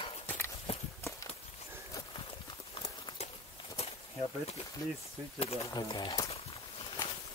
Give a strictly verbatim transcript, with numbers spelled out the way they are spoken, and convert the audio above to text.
Yeah, but please switch it off. Okay.